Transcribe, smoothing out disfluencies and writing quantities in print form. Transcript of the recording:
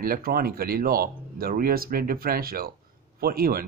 Electronically lock the rear split differential for even